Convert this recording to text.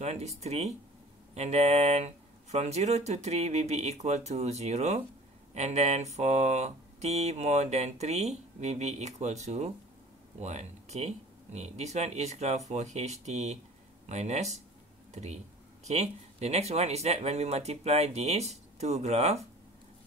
One is 3, and then from 0 to 3 will be equal to 0, and then for t more than 3 will be equal to 1. Okay, this one is graph for ht minus 3. Okay, the next one is that when we multiply these two graph,